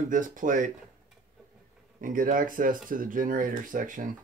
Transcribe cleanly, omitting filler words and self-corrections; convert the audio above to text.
This plate and get access to the generator section.